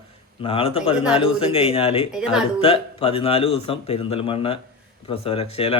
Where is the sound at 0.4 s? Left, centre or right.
Centre.